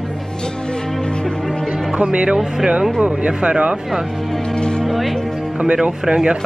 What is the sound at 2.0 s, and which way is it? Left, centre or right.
Speech, right.